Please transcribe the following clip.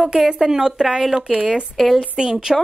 Que este no trae lo que es el cincho.